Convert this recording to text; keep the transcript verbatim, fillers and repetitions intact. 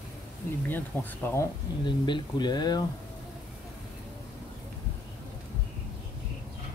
Il est bien transparent, il a une belle couleur.